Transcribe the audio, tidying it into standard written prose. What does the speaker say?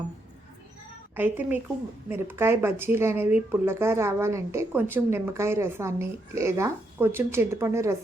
అయితే మీకు మిరపకాయ బజ్జీలు అనేవి పుల్లగా రావాలంటే కొంచెం నిమ్మకాయ రసాన్ని లేదా కొంచెం చింతపండు రసాన్ని.